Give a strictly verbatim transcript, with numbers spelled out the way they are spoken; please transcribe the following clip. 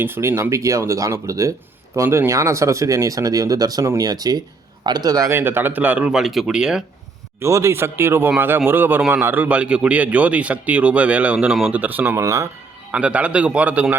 சொல்லி நம்பிக்கையாக வந்து காணப்படுது. இப்போ வந்து ஞான சரஸ்வதி அன்னை சன்னதி வந்து தரிசனம் பண்ணியாச்சு. அடுத்ததாக இந்த தலத்தில் அருள் பாலிக்கக்கூடிய ஜோதி சக்தி ரூபமாக முருகபெருமான் அருள் பாலிக்கக்கூடிய ஜோதி சக்தி ரூப வேலை வந்து நம்ம வந்து தரிசனம் பண்ணலாம். அந்த தலத்துக்கு போகிறதுக்கு முன்னாடி.